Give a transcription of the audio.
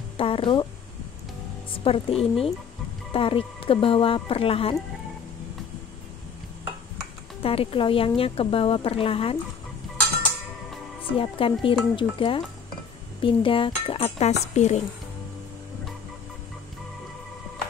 Taruh seperti ini, tarik ke bawah perlahan. Tarik loyangnya ke bawah perlahan. Siapkan piring juga, pindah ke atas piring.